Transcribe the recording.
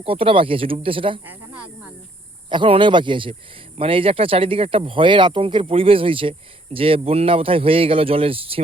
কতটা বাকি আছে ডুবতে সেটা? এখন অনেক বাকি আছে। মানে এই যে একটা চারিদিকে একটা ভয়ের আতঙ্কের পরিবেশ হয়েছে যে বন্যা কোথায় হয়ে গেল, জলের সীমা।